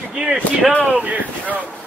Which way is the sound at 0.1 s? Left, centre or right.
Right.